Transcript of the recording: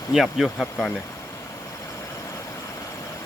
เงียบอยู่ครับตอนนี้